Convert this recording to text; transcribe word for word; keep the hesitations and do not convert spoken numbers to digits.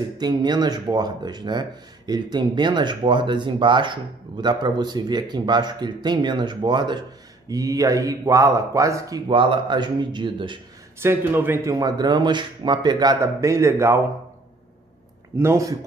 Ele tem menos bordas, né? Ele tem menos bordas embaixo, dá para você ver aqui embaixo que ele tem menos bordas e aí iguala, quase que iguala as medidas. cento e noventa e uma gramas, uma pegada bem legal, não ficou